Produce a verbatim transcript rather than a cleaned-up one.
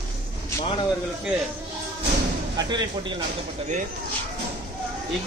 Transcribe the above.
மாணவர்களுக்கு கட்டுரை போட்டிகள் நடத்தப்பட்டது.